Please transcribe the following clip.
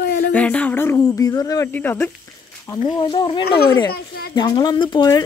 വേണ്ട, അവിടെ റൂബി എന്ന് പറഞ്ഞ വണ്ടിയുണ്ട്. അത് അന്ന് പോയത് ഓർമ്മയുണ്ടോ പോലെ? ഞങ്ങളന്ന് പോയ.